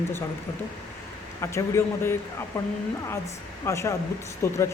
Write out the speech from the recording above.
स्वागत करतो. आजच्या व्हिडिओमध्ये आपण आज अशा अद्भुत स्तोत्राची.